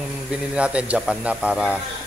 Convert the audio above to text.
Binili natin Japan na para